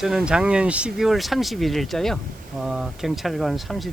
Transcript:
저는 작년 12월 31일자요. 경찰관